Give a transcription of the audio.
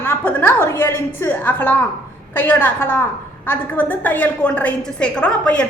40னா ஒரு 7 இன்ச்சு அகலம், கையோட அகலம். அதுக்கு வந்து தையலுக்கு 1.5 இன்ச்சு சேர்க்குறோம். அப்போ